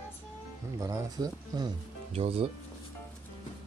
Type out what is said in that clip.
うん、バランス、うん、上手。